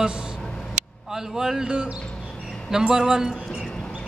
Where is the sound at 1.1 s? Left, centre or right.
Centre.